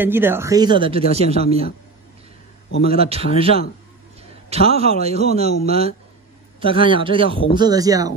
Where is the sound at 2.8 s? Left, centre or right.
Centre.